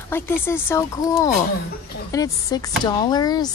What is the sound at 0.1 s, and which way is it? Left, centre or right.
Speech, centre.